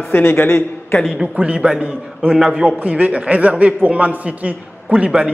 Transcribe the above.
Sénégalais Kalidou Koulibaly, un avion privé réservé pour Man City. Koulibaly.